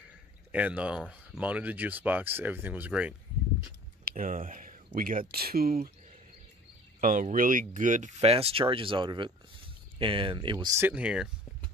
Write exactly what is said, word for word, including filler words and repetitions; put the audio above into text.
And uh, mounted the juice box. Everything was great. Uh, we got two uh, really good fast charges out of it, and it was sitting here.